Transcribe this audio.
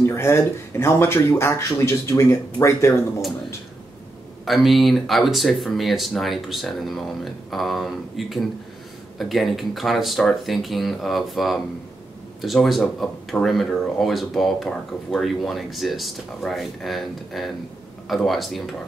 In your head, and how much are you actually just doing it right there in the moment? I mean, I would say for me it's 90% in the moment. You can, again, you can kind of start thinking of, there's always a perimeter, always a ballpark of where you want to exist, right? And otherwise the improv